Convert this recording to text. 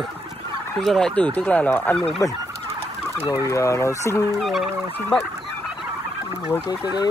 Viêm ruột hoại tử tức là nó ăn uống bẩn rồi nó sinh bệnh với cái.